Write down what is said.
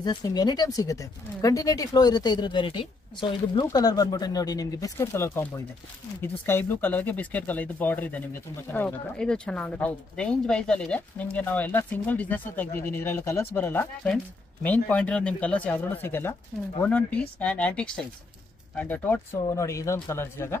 Designs ನಿಮ್ಗೆ any time ಸಿಗುತ್ತೆ. Continuity flow ಇರುತ್ತೆ ಇದ್ರದ್ದು ವೆರೈಟಿ. ಸೊ ಇದು ಬ್ಲೂ ಕಲರ್ ಬಂದ್ಬಿಟ್ಟು ನೋಡಿ, ನಿಮ್ಗೆ biscuit colour combo ಇದೆ. ಇದು ಸ್ಕೈ ಬ್ಲೂ ಕಲರ್ಗೆ ಬಿಸ್ಕೆಟ್ ಕಲರ್, ಇದು ಬಾರ್ಡರ್ ಇದೆ ನಿಮ್ಗೆ ತುಂಬಾ ಚೆನ್ನಾಗಿರೋದು. ಇದು ಚೆನ್ನಾಗಿದೆ. ಹೌದು, ರೇಂಜ್ ವೈಸ್ ಅಲ್ಲಿ ಇದೆ ನಿಮ್ಗೆ. ನಾವು ಎಲ್ಲ ಸಿಂಗಲ್ ಡಿಸೈನ್ಸ್ ತೆಗ್ದಿದ್ದೀನಿ, ಇದರಲ್ಲಿ ಕಲರ್ಸ್ ಬರಲ್ಲ friends. Main point ಇರೋದು ನಿಮ್ ಕಲರ್ಸ್ ಯಾವ್ದ್ರಲ್ಲೂ ಸಿಗಲ್ಲ. One one piece and antique styles and totes. ನೋಡಿ, ಇದೊಂದು ಕಲರ್ಸ್ ಇವಾಗ.